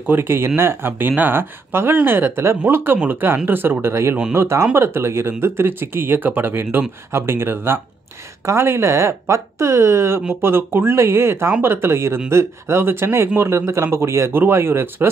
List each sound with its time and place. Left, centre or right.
0.1 s speech: right